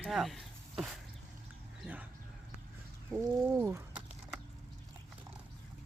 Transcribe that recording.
แล้ว โอ้